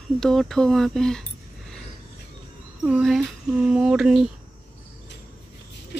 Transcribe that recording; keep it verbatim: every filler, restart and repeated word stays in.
दो ठो वहाँ पे है, वो है मोरनी।